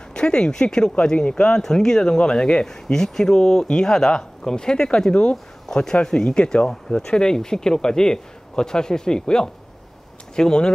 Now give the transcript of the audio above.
최대 60km까지니까 전기자전거 만약에 20km 이하다 그럼 3대까지도 거치할 수 있겠죠. 그래서 최대 60km까지 거치하실 수 있고요. 지금 오늘.